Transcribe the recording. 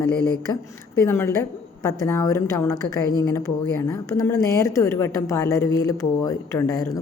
മലയിലേക്ക്. അപ്പോൾ ഈ നമ്മളുടെ പത്തനാപുരം ടൗണൊക്കെ കഴിഞ്ഞ് ഇങ്ങനെ പോവുകയാണ്. അപ്പോൾ നമ്മൾ നേരത്തെ ഒരു വട്ടം പാലരുവിയിൽ പോയിട്ടുണ്ടായിരുന്നു.